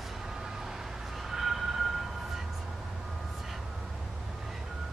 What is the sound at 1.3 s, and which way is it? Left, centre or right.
Vehicle, centre.